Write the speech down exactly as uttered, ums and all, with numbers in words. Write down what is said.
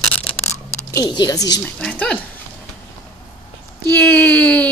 Így igazítsd meg, látod? Jé!